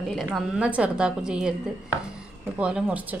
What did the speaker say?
നന്ന ചെറുതാക്കും ചെയ്യരുത്, ഇതുപോലെ മുറിച്ചെടുക്കുക.